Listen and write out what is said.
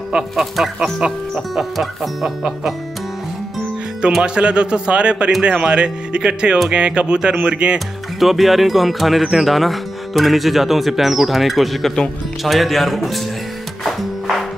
तो माशाल्लाह दोस्तों सारे परिंदे हमारे इकट्ठे हो गए हैं, कबूतर मुर्गे। तो अभी यार इनको हम खाने देते हैं दाना। तो मैं नीचे जाता हूँ, सिब्तैन को उठाने की कोशिश करता हूँ, शायद यार वो उठ जाए।